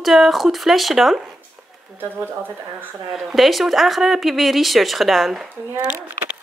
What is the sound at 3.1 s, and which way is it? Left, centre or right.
Speech, centre.